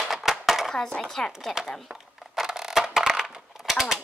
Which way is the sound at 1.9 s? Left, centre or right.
Centre.